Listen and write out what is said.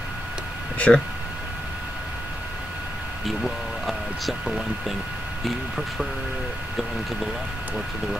You sure? Yeah, well, except for one thing. Do you prefer going to the left or to the right?